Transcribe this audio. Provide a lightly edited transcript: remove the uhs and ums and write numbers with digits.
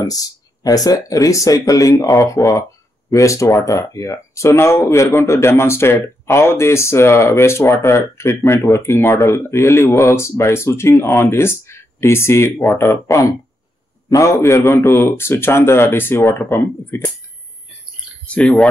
As a recycling of wastewater here. So now we are going to demonstrate how this wastewater treatment working model really works by switching on this DC water pump. Now we are going to switch on the DC water pump. If you can see,